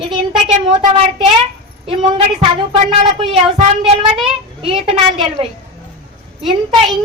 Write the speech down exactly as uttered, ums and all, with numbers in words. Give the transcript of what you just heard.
ఇది ఇంతకే మూత పడితే ఈ ముంగడి చదువుకున్న వాళ్ళకు ఈ వ్యవసాయం తెలియదు, ఈ ఇత్తనాలు తెలియదు. ఇంత.